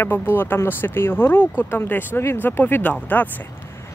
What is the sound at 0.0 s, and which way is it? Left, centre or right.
Speech, left.